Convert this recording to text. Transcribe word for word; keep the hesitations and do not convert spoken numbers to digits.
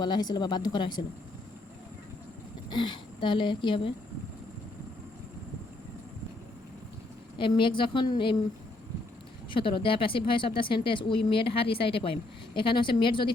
বলা হয়েছিল বা বাধ্য করা হয়েছিল। তাহলে কি হবে? মেক যখন সতেরো, the passive voice of the sentence "We made her recite a poem." এখানে হচ্ছে মেড যদি।